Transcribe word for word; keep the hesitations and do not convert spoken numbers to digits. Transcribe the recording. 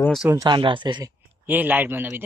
सुनसान रास्ते से। ये लाइट बंद अभी।